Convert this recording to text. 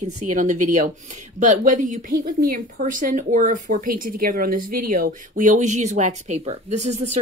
Can see it on the video. But whether you paint with me in person or if we're painting together on this video, we always use wax paper. This is the